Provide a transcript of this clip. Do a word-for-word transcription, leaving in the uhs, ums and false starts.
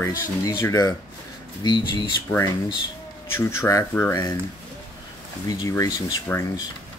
Racing. These are the V G Springs, Truetrac rear end, V G Racing Springs.